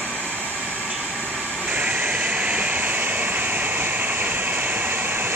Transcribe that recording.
(no speech)